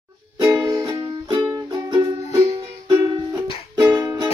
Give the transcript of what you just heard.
(no speech)